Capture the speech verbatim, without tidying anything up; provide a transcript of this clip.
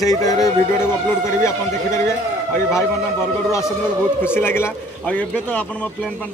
ସେଇଥିରେ ଭିଡ଼ିଓଟାକୁ ଅପଲୋଡ଼ କରିବି, ଆପଣ ଦେଖିପାରିବେ। ଆଉ ଏ ଭାଇମାନେ ବରଗଡ଼ରୁ ଆସନ୍ତି, ବହୁତ ଖୁସି ଲାଗିଲା। ଆଉ ଏବେ ତ ଆପଣ ମୋ ପ୍ଲେନ୍।